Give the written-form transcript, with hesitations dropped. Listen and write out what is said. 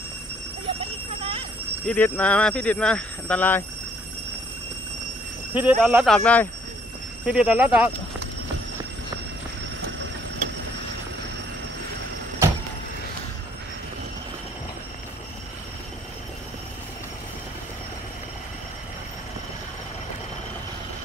ขยับมาอีกค่ะนะ พี่ดิดมาพี่ดิดมาอันตราย พี่ดิดเอารถออกเลย พี่ดิดเอารถออก